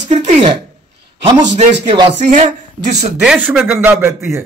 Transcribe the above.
संस्कृति है। हम उस देश के वासी हैं जिस देश में गंगा बहती है।